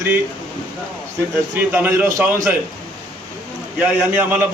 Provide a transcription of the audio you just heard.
श्री श्री तानाजीराव सावंत साहेब यांनी आम्हाला.